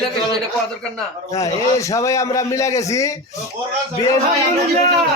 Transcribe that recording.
এটা করা দরকার না। হ্যাঁ, এই সবাই আমরা মিলে গেছি। বিএনপি।